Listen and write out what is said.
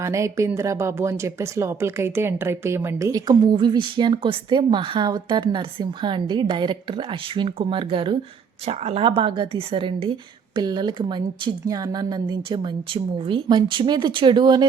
బాగానే అయిపోయిందిరా బాబు అని చెప్పేసి లోపలికైతే ఎంటర్ అయిపోయామండి. ఇక మూవీ విషయానికి వస్తే మహావతార్ నరసింహ అండి. డైరెక్టర్ అశ్విన్ కుమార్ గారు చాలా బాగా తీశారండి. పిల్లలకి మంచి జ్ఞానాన్ని అందించే మంచి మూవీ. మంచి మీద చెడు అనే.